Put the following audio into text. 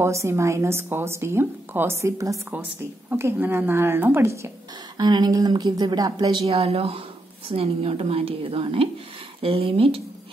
Cos C minus cos ഡിയും cos C plus cos D. Okay, അങ്ങനെ നാലെണ്ണം പഠിക്കുക. അങ്ങനെയാണെങ്കിൽ നമുക്കിത് ഇവിടെ അപ്ലൈ ചെയ്യാമല്ലോ. സോ ഞാൻ ഇങ്ങോട്ട് മാറ്റി എഴുതുവാണേ. ലിമിറ്റ്.